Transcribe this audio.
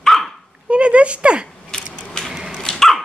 ヒロどうした？